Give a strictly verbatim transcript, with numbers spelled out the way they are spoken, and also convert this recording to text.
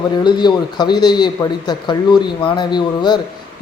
அவர் எழுதிய ஒரு கவிதையை படித்த கல்லூரி மாணவி ஒருவர்.